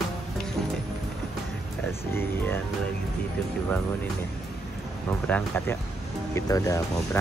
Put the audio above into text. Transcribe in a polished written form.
Kasihan lagi tidur dibangunin ya. Mau berangkat ya. Kita udah mau berangkat.